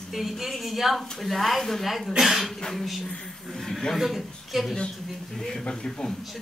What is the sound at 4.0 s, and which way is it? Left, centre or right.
Speech, centre.